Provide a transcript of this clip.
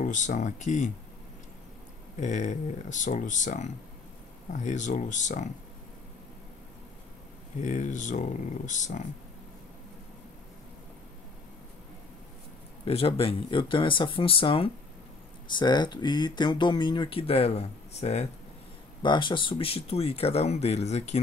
Solução aqui, a solução, a resolução. Resolução. Veja bem, eu tenho essa função, certo? E tenho o domínio aqui dela, certo? Basta substituir cada um deles aqui.